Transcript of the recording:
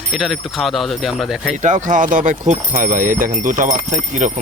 এটার একটু খাওয়া দাওয়া যদি আমরা দেখাই। এটাও খাওয়া দাওয়া ভাই খুব খায় ভাই। এই দেখেন দুটা বাচ্চাই কিরকম।